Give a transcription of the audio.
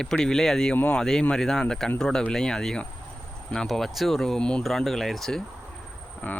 எப்படி விலை அதிகமோ அதே மாதிரி தான் அந்த கன்றோட விலையும் அதிகம். நான் இப்போ வச்சு ஒரு 3 ஆண்டுகள் ஆயிடுச்சு.